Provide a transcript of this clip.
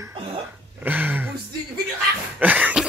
Пусти.